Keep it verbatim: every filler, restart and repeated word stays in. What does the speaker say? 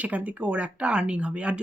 সেখান থেকে ওর একটা আর্নিং হবে। আর।